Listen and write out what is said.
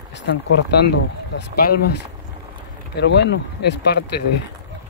Están cortando las palmas, pero bueno, es parte de.